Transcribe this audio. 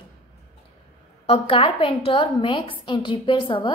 A carpenter makes and repairs our